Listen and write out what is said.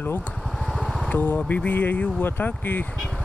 लोग। तो अभी भी यही हुआ था कि।